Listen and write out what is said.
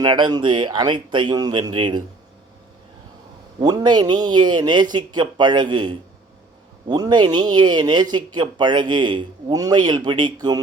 நடந்து அனைத்தையும் வென்றிடு. உன்னை நீயே நேசிக்கப் பழகு. உன்னை நீயே நேசிக்கப் பழகு. உண்மையில் பிடிக்கும்.